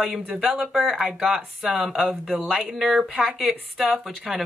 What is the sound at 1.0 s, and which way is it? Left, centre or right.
Speech, right.